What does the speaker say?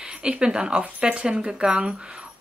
Ich bin dann auf Betten gegangen.